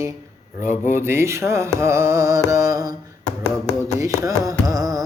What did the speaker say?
রব দিশাহারা, রব দিশাহারা।